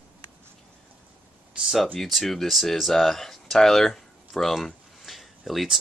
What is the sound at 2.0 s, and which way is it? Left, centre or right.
Speech, centre.